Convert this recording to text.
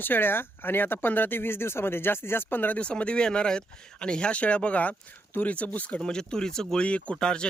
शेळ्या आणि आता 15 ते 20 दिवसामध्ये, जास्तीत जास्त 15 दिवसामध्ये येणार आहेत. आणि ह्या शेळ्या बघा, तुरीचं बुसकट म्हणजे तुरीचं गोळी कुटार जे.